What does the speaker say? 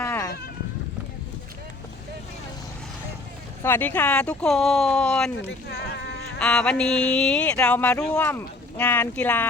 สวัสดีค่ะทุกคน วันนี้เรามาร่วมงานกีฬา